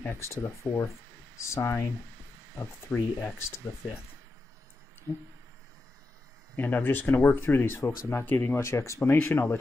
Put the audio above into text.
X to the fourth sine of 3x to the fifth. Okay. And I'm just going to work through these, folks. I'm not giving much explanation. I'll let